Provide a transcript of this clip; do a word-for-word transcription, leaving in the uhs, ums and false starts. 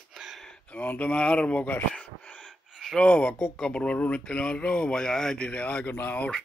Tämä on tämä arvokas sohva, Kukkapuron suunnittelema sohva, ja äiti se aikanaan osti.